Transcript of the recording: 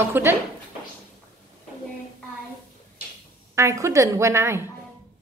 Couldn't. When I I couldn't when I.